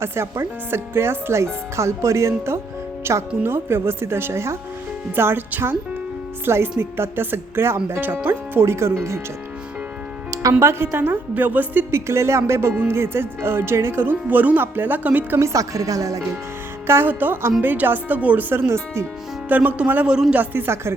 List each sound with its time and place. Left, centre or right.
0.0 s speech: right
10.6 s speech: right
11.9 s speech: right
15.4 s speech: right
16.8 s speech: right
19.5 s speech: right